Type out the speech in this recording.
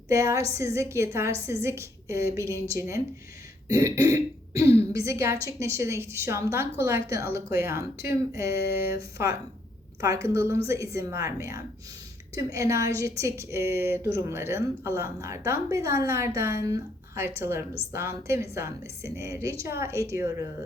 Değersizlik, yetersizlik bilincinin bizi gerçek neşeden, ihtişamdan, kolaylıktan alıkoyan, tüm farkındalığımıza izin vermeyen tüm enerjetik durumların alanlardan, bedenlerden, haritalarımızdan temizlenmesini rica ediyoruz.